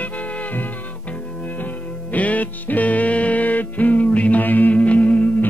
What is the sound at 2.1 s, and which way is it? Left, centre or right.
Music, left.